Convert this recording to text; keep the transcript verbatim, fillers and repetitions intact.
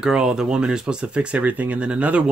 Girl, the woman who's supposed to fix everything, and then another